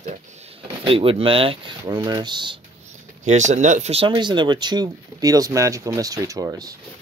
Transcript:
There. Fleetwood Mac, Rumours. Here's another. For some reason, there were two Beatles Magical Mystery Tours.